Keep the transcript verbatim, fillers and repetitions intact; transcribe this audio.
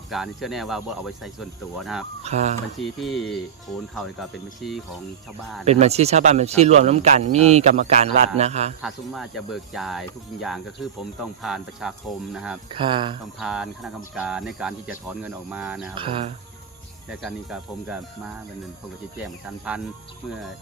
การเชื่อแน่ว่าบ่เอาไว้ใส่ส่วนตัวนะครับ ค่ะ บัญชีที่โอนเข้านี่ก็เป็นบัญชีของชาวบ้าน เป็นบัญชีชาวบ้านบัญชีรวมน้ำกันมีกรรมการวัดนะคะ ถ้าสมมติว่าจะเบิกจ่ายทุกอย่างก็คือผมต้องผ่านประชาคมนะครับ ค่ะ ต้องผ่านคณะกรรมการในการที่จะถอนเงินออกมานะครับ ค่ะ และการนี้ก็ผมก็มาวันนั้นผมก็จะแจ้งประชาสัมพันธ์เมื่อ